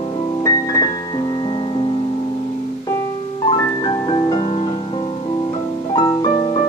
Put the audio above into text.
(no speech)